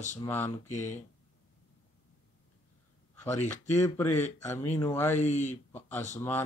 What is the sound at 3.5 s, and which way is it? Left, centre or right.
Speech, centre.